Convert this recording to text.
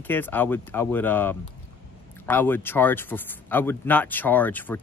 Kids, I would not charge for